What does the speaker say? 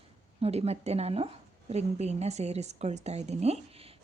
ನೋಡಿ, ಮತ್ತೆ ನಾನು ರಿಂಗ್ ಬೀಡನ್ನ ಸೇರಿಸ್ಕೊಳ್ತಾ ಇದ್ದೀನಿ.